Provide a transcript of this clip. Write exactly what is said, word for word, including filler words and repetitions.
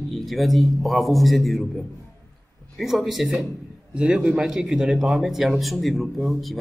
Et qui va dire bravo, vous êtes développeur. Une fois que c'est fait, vous allez remarquer que dans les paramètres, il y a l'option développeur qui va.